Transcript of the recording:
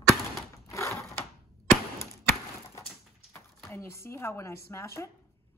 And you see how when I smash it,